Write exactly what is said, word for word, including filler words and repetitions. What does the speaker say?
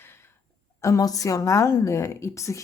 Emocjonalny i psychiczny.